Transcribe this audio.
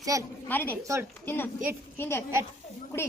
Cell, ಮಾರಿದೆ, sold, ತಿನ್ನು, ಈಟ್, ಹಿಂದೆ, ಎಟ್, ಕುಡಿ.